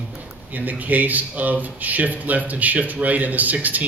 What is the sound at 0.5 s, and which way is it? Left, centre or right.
Speech, right.